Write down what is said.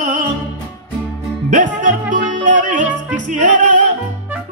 Besar tus labios quisiera.